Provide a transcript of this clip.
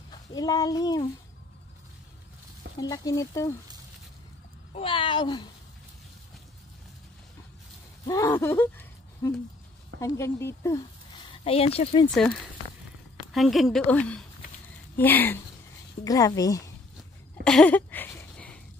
Ilalim. Ang laki nito. Wow! Hanggang dito. Ayan siya, friends, oh. Hanggang doon. Yan. Grabe.